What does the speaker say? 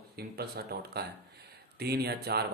Simple सा टोटका है, 3 या 4।